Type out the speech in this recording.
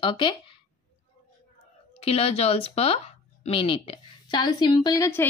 Okay, kilojoules per minute. చాలా సింపుల్గా.